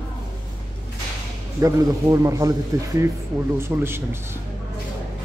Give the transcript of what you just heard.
قبل دخول مرحلة التجفيف والوصول للشمس.